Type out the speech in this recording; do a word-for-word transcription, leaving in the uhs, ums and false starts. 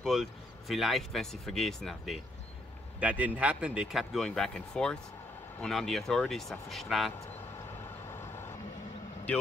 Vielleicht wenn sie vergessen auf die. That didn't happen. They kept going back and forth. Und haben die authorities da verstraat.